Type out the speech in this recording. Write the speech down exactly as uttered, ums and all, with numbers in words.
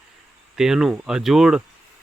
તેનું અજોડ.